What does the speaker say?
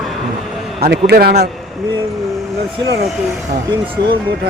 आणि कुठले राहणार? मी नरशीला राहतो. तीन शोर मोठा.